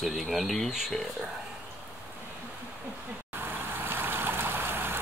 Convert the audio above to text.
Sitting under your chair.